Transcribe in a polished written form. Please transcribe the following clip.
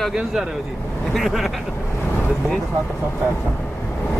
Against जा रहे हो जी। के साथ सब।